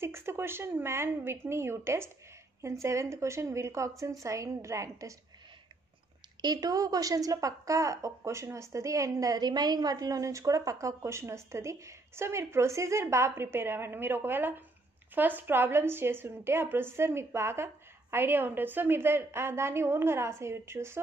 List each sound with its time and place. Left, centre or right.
0.0 s a woman's voice: right
6.4 s a woman's voice: right